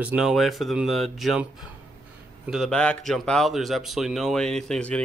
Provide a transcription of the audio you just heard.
There's no way for them to jump into the back, jump out. There's absolutely no way anything's getting